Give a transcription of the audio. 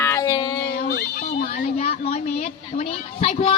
แล้วเป้าหมายระยะ 100 เมตรแต่วันนี้ใส่ขวา